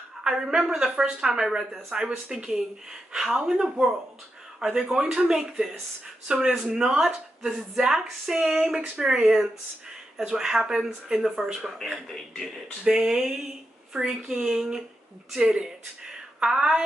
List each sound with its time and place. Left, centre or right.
0.3 s a woman's voice: centre
2.0 s a woman's voice: centre
12.8 s a woman's voice: centre